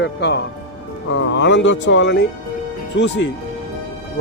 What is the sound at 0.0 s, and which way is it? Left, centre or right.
Speech, left.